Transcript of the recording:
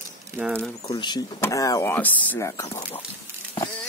نعم كلشي. السلاك بابا.